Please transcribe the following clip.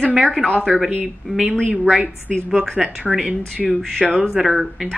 He's an American author, but he mainly writes these books that turn into shows that are